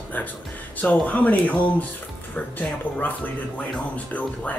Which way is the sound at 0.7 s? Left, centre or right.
Left.